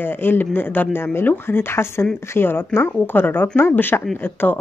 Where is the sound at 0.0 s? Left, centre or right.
Left.